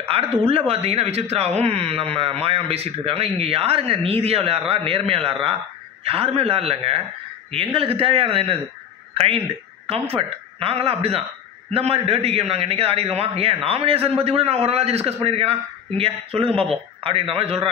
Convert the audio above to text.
அடுத்து உள்ளே பார்த்தீங்கன்னா விசித்ராவும் நம்ம மாயாவும் பேசிகிட்டு இருக்காங்க. இங்கே யாருங்க நீதியாக விளையாடுறா, நேர்மையாக விளையாடுறா? யாருமே விளையாடலைங்க. எங்களுக்கு தேவையானது என்னது? Kind, comfort. நாங்களாம் அப்படி தான். இந்த மாதிரி டர்ட்டி கேம் நாங்கள் என்றைக்காவது ஆடிருக்கோமா? ஏன் நாமினேஷன் பற்றி கூட நான் ஒரு நாளாச்சும் டிஸ்கஸ் பண்ணியிருக்கேனா? இங்கே சொல்லுங்க பார்ப்போம் அப்படின்ற மாதிரி சொல்கிறாங்க.